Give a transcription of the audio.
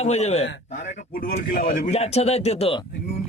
হয়ে যাবে। তার একটা ফুটবল ক্লাব আছে, বুঝলি? যাচ্ছে তাই তো।